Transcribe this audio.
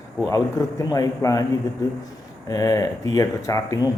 അവർ കൃത്യമായി പ്ലാൻ ചെയ്തിട്ട് തിയേറ്റർ ചാർട്ടിങ്ങും.